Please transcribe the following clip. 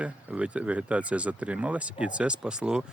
Вегетація затрималась, і це спасло.